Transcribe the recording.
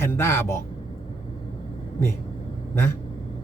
นด้าบอก นี่ นะ